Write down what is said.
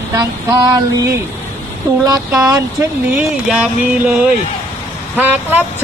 ดังกาลี ตุลาการเช่นนี้อย่ามีเลย หากรับ